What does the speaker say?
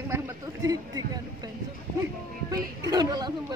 Meh metu di anu banjur. Ngono langsung.